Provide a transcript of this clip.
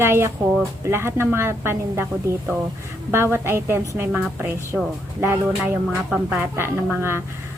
Gaya ko, lahat ng mga paninda ko dito, bawat items may mga presyo. Lalo na yung mga pambata na mga